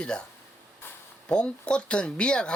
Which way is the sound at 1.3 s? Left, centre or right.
Centre.